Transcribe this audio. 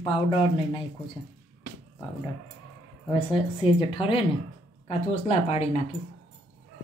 Powder ને નાખ્યું છે પાવડર. હવે સેજ ઠરે ને કાં ચોસલા પાડી નાખીશ.